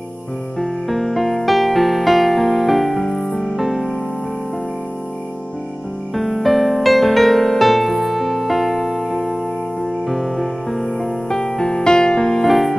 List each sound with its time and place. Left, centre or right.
0.6 s music: centre
6.1 s music: centre
11.2 s music: centre